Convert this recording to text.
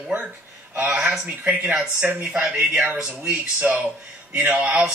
Work has me cranking out 75, 80 hours a week. So, you know,